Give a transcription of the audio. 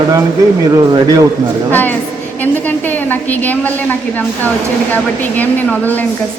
ఆడడానికి మీరు రెడీ అవుతున్నారు కదా? ఎస్, ఎందుకంటే నాకు ఈ గేమ్ వల్లే నాకు ఇదంతా వచ్చేది కాబట్టి ఈ గేమ్ నేను వదలలేను కదా.